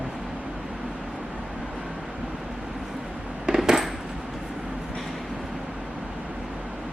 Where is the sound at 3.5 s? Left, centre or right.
Centre.